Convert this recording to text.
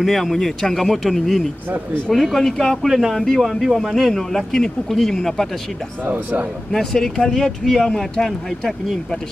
Mwenyewe changamoto ni nini, kuliko nikaa kule naambiwa ambiwa maneno, lakini huku nyinyi mnapata shida. Sawa sawa. Na serikali yetu hii ya awamu ya tano haitaki nyinyi mpate.